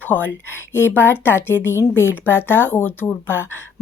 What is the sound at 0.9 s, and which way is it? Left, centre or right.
A woman's voice, left.